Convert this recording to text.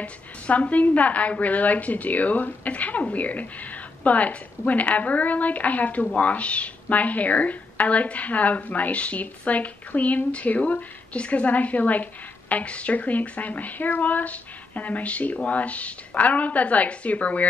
Something that I really like to do, it's kind of weird, but whenever like I have to wash my hair, I like to have my sheets like clean too, just because then I feel like extra clean because I have my hair washed and then my sheet washed. I don't know if that's like super weird.